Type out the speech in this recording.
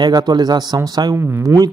Mega atualização, saiu muito.